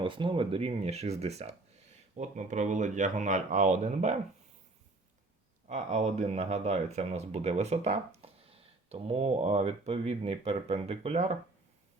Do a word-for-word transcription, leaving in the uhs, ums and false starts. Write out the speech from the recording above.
Основи дорівнює шістдесят. От ми провели діагональ А один Б. А А один, нагадаю, це в нас буде висота. Тому відповідний перпендикуляр.